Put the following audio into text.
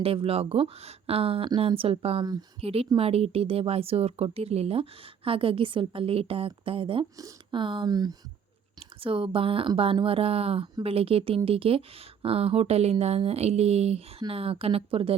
Vlog ನಾನು ಸ್ವಲ್ಪ edit ಮಾಡಿ ಇಟ್ಟಿದ್ದೆ, ವಾಯ್ಸ್ ಓವರ್ ಕೊಟ್ಟಿರಲಿಲ್ಲ, ಹಾಗಾಗಿ ಸ್ವಲ್ಪ ಲೇಟ್ ಆಗ್ತಾಯಿದೆ. ಸೊ ಭಾನುವಾರ ಬೆಳಗ್ಗೆ ತಿಂಡಿಗೆ ಹೋಟೆಲಿಂದ ಇಲ್ಲಿ ಕನಕಪುರದಲ್ಲಿ.